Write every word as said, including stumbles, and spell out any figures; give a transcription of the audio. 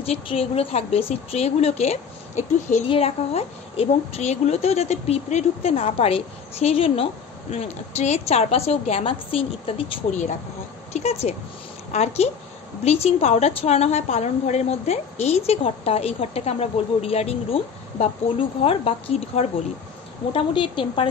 যে ট্রেগুলো থাকবে সেই ট্রেগুলোকে একটু হেলিয়ে রাখা হয় এবং ট্রেগুলোতেও যাতে পিঁপড়ে ঢুকতে না পারে সেই জন্য ট্রের চারপাশেও গ্যামাক্সিন ইত্যাদি ছড়িয়ে রাখা হয়, ঠিক আছে। আর কি ব্লিচিং পাউডার ছড়ানো হয় পালন ঘরের মধ্যে। এই যে ঘরটা, এই ঘরটাকে আমরা বলবো রিয়ারিং রুম বা পলু ঘর বা কিট ঘর বলি। মোটামুটি এর টেম্পারেচার।